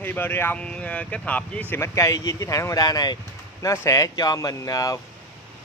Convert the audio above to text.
Hyperion kết hợp với Smart Key zin chính hãng Honda này, nó sẽ cho mình.